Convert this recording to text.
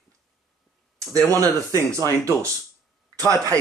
They're one of the things I endorse. Type A.